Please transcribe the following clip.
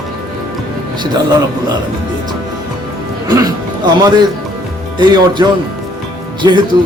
সেটা আল্লাহ রাব্বুল আলামিন দিয়েছেন। আমাদের এই অর্জন যেহেতু।